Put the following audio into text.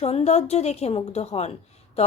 সৌন্দর্য দেখে মুগ্ধ হন।